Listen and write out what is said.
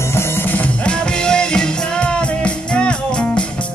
I'll be with you, darling, now.